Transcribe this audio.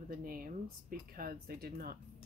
The names because they did not.